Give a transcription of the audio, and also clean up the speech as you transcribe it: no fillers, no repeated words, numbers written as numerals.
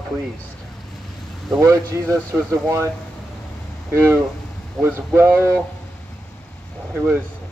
Pleased. The Lord Jesus was the one who was